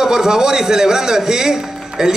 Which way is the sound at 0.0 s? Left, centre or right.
Centre.